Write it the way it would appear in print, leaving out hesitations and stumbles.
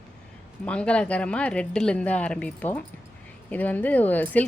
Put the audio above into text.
மங்களகரமாக ரெட்டுலேருந்து ஆரம்பிப்போம். இது வந்து சில்க்.